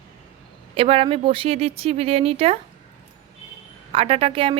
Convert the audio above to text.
এবার আমি বসিয়ে দিচ্ছি বিরিয়ানিটা। আটাটাকে আমি